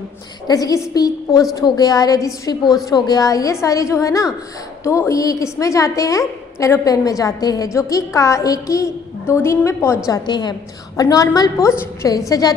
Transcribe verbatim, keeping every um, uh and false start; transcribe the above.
जैसे कि speed post हो गया, रजिस्ट्री पोस्ट हो गया, ये सारे जो है ना, तो ये किस में जाते हैं? एरोप्लेन में जाते हैं, जो कि का एक ही दो दिन में पहुंच जाते हैं। और normal post train से जाते।